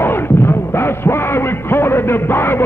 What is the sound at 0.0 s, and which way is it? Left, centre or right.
Music, left.